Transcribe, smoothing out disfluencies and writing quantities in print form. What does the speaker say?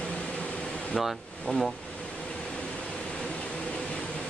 9. One more.